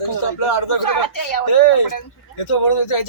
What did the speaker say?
आपलं अर्धा किलो येतो बरोबर.